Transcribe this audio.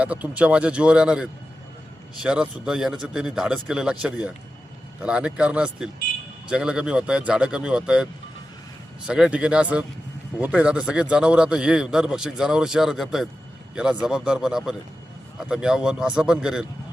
आता तुमच्या माझ्या जीवावर येणार आहेत. शहरात सुद्धा येण्याचं त्यांनी धाडस केलं, लक्षात घ्या. त्याला अनेक कारणं असतील. जंगलं कमी होत आहेत, झाडं कमी होत आहेत, सगळ्या ठिकाणी असं होत आहेत. आता सगळे जनावर, आता हे नरभक्षक जनावर शहरात येत आहेत, याला जबाबदार पण आपण आहे. आता मी आव्हान असं पण करेल.